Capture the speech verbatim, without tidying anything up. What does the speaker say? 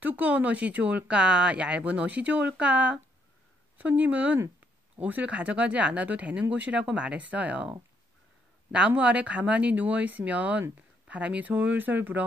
두꺼운 옷이 좋을까? 얇은 옷이 좋을까? 손님은 옷을 가져가지 않아도 되는 곳이라고 말했어요. 나무 아래 가만히 누워 있으면 바람이 솔솔 불어.